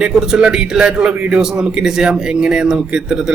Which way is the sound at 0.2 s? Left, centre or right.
Centre.